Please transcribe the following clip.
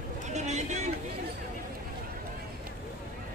Under 19.